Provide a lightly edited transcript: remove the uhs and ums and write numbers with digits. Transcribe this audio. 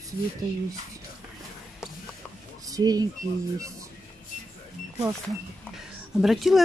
Цвета есть. Серенькие есть. Классно. Обратила